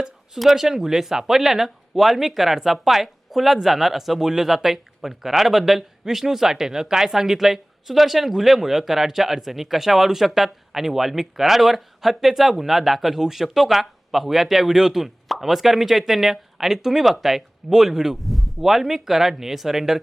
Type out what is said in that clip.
सुदर्शन घुले सापडल्यानं वाल्मिक कराडचा पाय खोलात जाणार असं बोललं जातंय. पण कराडबद्दल विष्णू चाटेनं काय सांगितलंय, सुदर्शन घुलेमुळे कराडच्या अडचणी कशा वाढू शकतात आणि वाल्मिक कराडवर हत्येचा गुन्हा दाखल होऊ शकतो का, पाहूयात या व्हिडिओतून. नमस्कार, मी चैतन्य आणि तुम्ही बघताय बोल भिडू. वाल्मिक कराडने सरेंडर.